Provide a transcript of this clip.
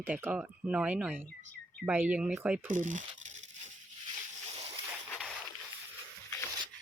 แต่ก็น้อยหน่อย ใบยังไม่ค่อยพรุน